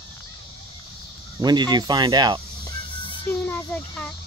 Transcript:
When did you find out? As soon as I got.